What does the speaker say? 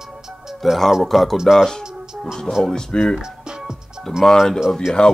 That HaRuach HaKodash, which is the Holy Spirit, the mind of Yahweh.